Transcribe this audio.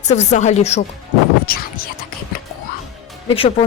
Це взагалі шок. У вовчан є такий прикол. Якщо по